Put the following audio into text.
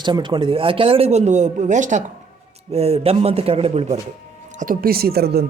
System ಇಟ್ಕೊಂಡಿದ್ದೀವಿ. ಆ ಕೆಳಗಡೆಗೆ ಒಂದು ವೇಸ್ಟ್ ಹಾಕು, ಡಮ್ ಅಂತ ಕೆಳಗಡೆ ಬೀಳಬಾರ್ದು. ಅಥವಾ ಪೀಸ್ ಈ ಥರದ್ದೊಂದು.